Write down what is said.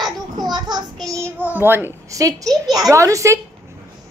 दुख हुआ था उसके लिए वो। Bonnie, sit. Ronu, sit.